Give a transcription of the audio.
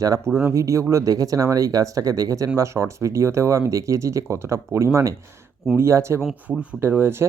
যারা পুরনো ভিডিওগুলো দেখেছেন, আমার এই গাছটাকে দেখেছেন বা শর্টস ভিডিওতেও আমি দেখিয়েছি যে কতটা পরিমাণে কুঁড়ি আছে এবং ফুল ফুটে রয়েছে।